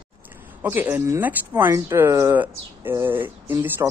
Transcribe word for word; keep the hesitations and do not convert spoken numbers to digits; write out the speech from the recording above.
Okay, uh, next point uh, uh, in this topic.